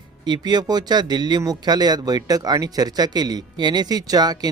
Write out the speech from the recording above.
EPFOच्या दिल्ली मुख्यालयात बैठक आणि चर्चा केली. NACच्या.